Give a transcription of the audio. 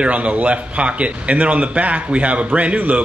There on the left pocket. And then on the back, we have a brand new logo.